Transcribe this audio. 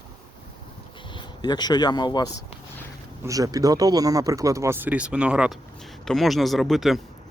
Якщо яма у вас вже підготовлена, наприклад, у вас ріс виноград, то можна зробити.